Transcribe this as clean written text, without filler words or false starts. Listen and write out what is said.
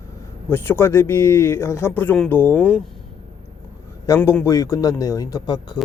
뭐 시초가 대비 한 3% 정도 양봉 보이 끝났네요. 인터파크.